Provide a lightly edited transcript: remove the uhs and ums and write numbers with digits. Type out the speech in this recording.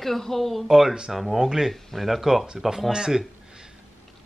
A hole. Hole, c'est un mot anglais, on est d'accord, c'est pas français.